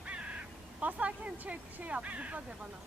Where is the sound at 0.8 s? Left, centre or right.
Right.